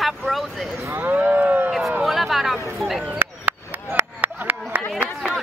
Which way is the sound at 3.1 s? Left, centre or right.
Right.